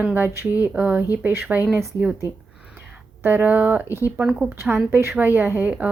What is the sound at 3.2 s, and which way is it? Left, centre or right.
Speech, right.